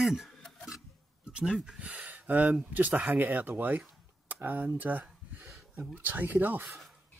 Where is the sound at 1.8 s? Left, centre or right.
Right.